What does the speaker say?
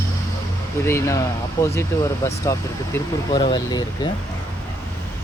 இது இன்னும் அப்போசிட் ஒரு பஸ் ஸ்டாப் இருக்குது, திருப்பூர் போகிற வழி இருக்குது.